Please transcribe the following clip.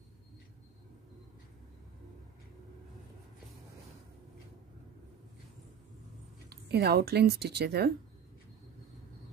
இது outline stitch. இது.